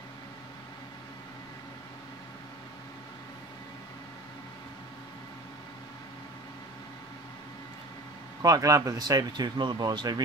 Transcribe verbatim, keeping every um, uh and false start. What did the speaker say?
Quite glad with the Sabertooth motherboards, they